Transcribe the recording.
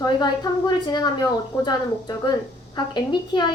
저희가 이 탐구를 진행하며 얻고자 하는 목적은 각 MBTI.